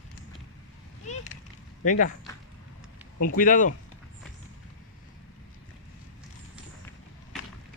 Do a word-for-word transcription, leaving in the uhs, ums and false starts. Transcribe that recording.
Venga, con cuidado.